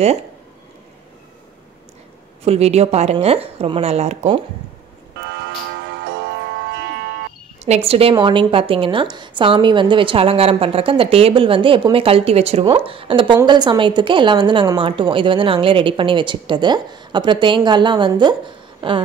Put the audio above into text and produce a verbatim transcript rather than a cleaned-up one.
Full video பாருங்கள், ரொம்ப நல்லாயிருக்கும். Next day morning பார்த்தீங்கன்னா சாமி வந்து வச்சு அலங்காரம் பண்ணுறக்கு அந்த டேபிள் வந்து எப்போவுமே கழட்டி வச்சுருவோம். அந்த பொங்கல் சமயத்துக்கு எல்லாம் வந்து நாங்கள் மாட்டுவோம். இது வந்து நாங்களே ரெடி பண்ணி வச்சுக்கிட்டது. அப்புறம் தேங்காய்லாம் வந்து.